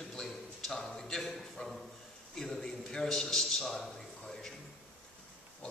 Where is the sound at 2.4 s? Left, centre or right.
Centre.